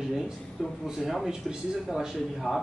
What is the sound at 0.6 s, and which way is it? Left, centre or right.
Speech, centre.